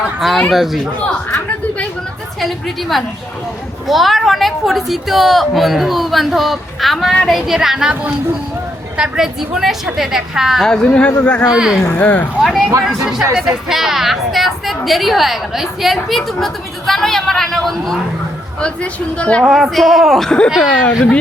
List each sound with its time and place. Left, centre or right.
0.2 s a woman's voice: centre
1.0 s a woman's voice: centre
2.4 s a woman's voice: centre
9.0 s a woman's voice: centre
10.6 s a woman's voice: centre
11.5 s speech: centre
11.9 s speech: left
12.4 s a woman's voice: centre
18.6 s a woman's voice: centre
19.5 s a woman's voice: centre